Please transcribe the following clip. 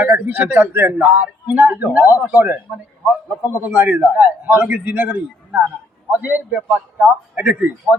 Answer দেন না। আর এই যে হজ করে মানে লক্ষ লক্ষ নারী যায়, হ্যাঁ, ওরা কি জিনা করি? না না, হজের ব্যাপারটা এটা কি?